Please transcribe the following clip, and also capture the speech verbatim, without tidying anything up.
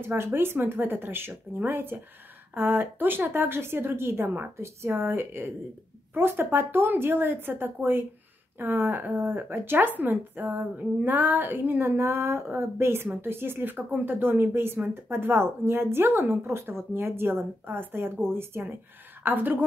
Ваш basement в этот расчет, понимаете? А, точно так же все другие дома. То есть а, э, просто потом делается такой adjustment на, именно на basement. То есть если в каком-то доме basement, подвал не отделан, он просто вот не отделан, а стоят голые стены, а в другом